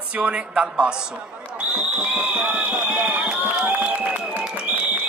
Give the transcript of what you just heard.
Dal basso.